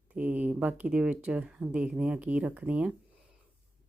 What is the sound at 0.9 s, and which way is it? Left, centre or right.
Speech, right.